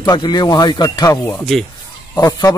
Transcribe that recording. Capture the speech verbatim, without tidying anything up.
के लिए वहाँ इकट्ठा हुआ जी। और सब।